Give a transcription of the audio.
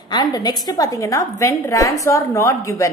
And next பாத்தீங்கன்னா, when ranks are not given.